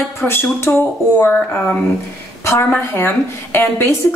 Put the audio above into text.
Prosciutto or Parma ham, and basically